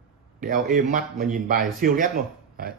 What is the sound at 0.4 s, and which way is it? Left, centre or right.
Speech, right.